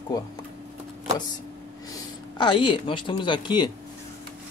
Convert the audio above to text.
Ficou assim. Aí nós temos aqui.